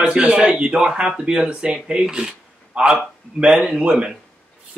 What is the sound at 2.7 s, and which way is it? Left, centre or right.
A man's voice, right.